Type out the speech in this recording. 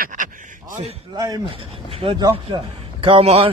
I blame the doctor. Come on.